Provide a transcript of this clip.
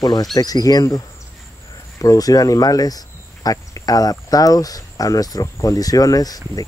Los está exigiendo producir animales adaptados a nuestras condiciones de